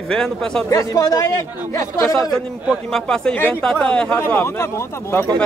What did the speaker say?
Inverno, o pessoal desanima um pouquinho. O pessoal desanima um pouquinho, mas passei inverno tá até razoável, né? Tá bom, tá bom. Tá.